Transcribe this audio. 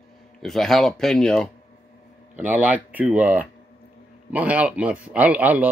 It's a jalapeno, and I like to, I love.